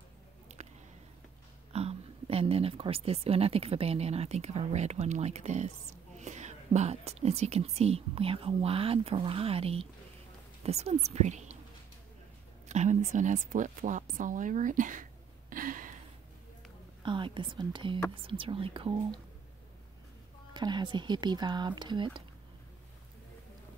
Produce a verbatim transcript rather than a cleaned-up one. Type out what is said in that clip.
Um, and then, of course, this, when I think of a bandana, I think of a red one like this. But, as you can see, we have a wide variety. This one's pretty. Oh, and this one has flip-flops all over it. I like this one, too. This one's really cool. Kind of has a hippie vibe to it.